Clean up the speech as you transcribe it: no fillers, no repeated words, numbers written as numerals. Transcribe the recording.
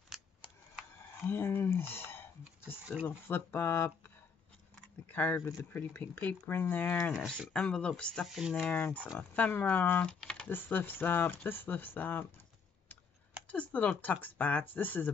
And just a little flip up. The card with the pretty pink paper in there, and there's some envelopes stuck in there, and some ephemera. This lifts up, this lifts up. Just little tuck spots. This is a